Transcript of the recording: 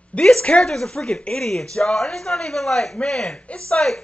These characters are freaking idiots, y'all. And it's not even like, man, it's like,